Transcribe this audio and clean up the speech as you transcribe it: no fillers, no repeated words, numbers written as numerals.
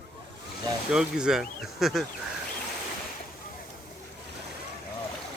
Güzel. Çok güzel.